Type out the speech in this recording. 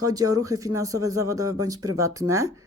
Chodzi o ruchy finansowe, zawodowe bądź prywatne.